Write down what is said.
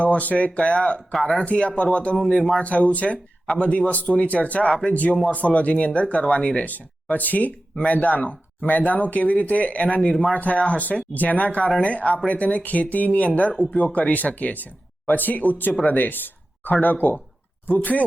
હશે, કયા કારણથી આ પર્વતોનું નિર્માણ થયું છે, આ બધી વસ્તુની ચર્ચા આપણે જીઓમોર્ફોલોજીની અંદર કરવાની રહેશે. પછી મેદાનો. મેદાનો કેવી રીતે એના નિર્માણ થયા હશે, જેના કારણે આપણે તેને ખેતીની અંદર ઉપયોગ કરી શકીએ છીએ. પછી ઉચ્ચ પ્રદેશ, ખડકો. પૃથ્વી.